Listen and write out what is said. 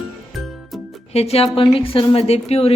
ह्याची आपण मिक्सरमध्ये प्युरी.